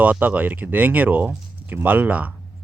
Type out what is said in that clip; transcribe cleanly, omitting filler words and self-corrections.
왔다가 이렇게 냉해로 이렇게 말라.